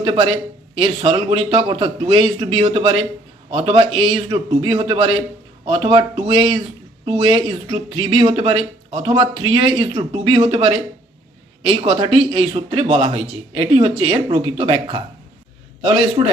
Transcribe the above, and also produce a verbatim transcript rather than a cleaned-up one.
হতে পারে, এর সরল গুণিতক অর্থাৎ two A is to B হতে পারে, অথবা A is to two B হতে পারে, অথবা two A is two A is to three B হতে পারে, অথবা three A is to two B হতে পারে। এই কথাটি এই সূত্রে বলা হয়েছে। এটি হচ্ছে এর প্রকৃত ব্যাখ্যা। তাহলে স্টুডেন্ট।